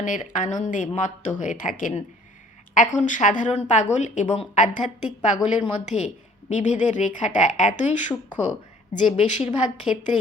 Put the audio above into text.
আনন্দে মত্ত হয়ে থাকেন। এখন সাধারণ পাগল এবং আধ্যাত্মিক পাগলের মধ্যে বিভেদের রেখাটা এতই সূক্ষ্ম যে বেশিরভাগ ক্ষেত্রেই।